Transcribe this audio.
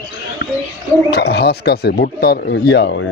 Husk আছে, ভুট্টার ইয়া।